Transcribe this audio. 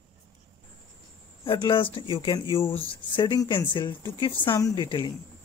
At last, you can use shading pencil to keep some detailing.